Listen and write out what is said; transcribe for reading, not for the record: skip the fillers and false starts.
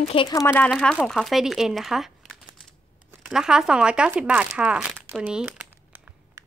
เค้กธรรมดานะคะของ Cafe DN นะคะ ราคา 290 บาทค่ะ ตัวนี้